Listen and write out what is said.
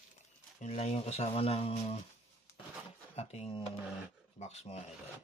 Yun lang yung kasama ng ating box, mga idol.